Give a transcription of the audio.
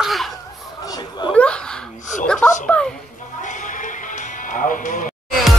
Udah apa-apa.